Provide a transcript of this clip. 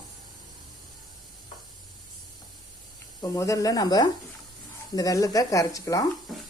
இப்போ முதல்ல நம்ம இந்த வெல்லத்தை கரைச்சிக்கலாம்.